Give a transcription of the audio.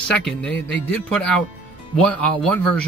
Second, they did put out one version.